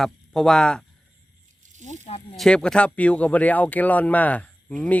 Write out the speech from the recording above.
ครับ เพราะว่า เชฟกระทะปิวก็บ่ได้เอาแกลลอนมา มี